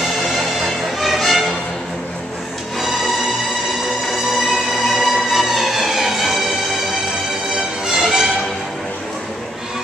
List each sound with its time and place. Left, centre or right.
0.9 s music: centre
4.1 s music: centre
7.5 s music: centre